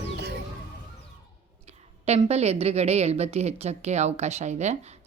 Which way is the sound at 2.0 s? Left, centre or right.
Right.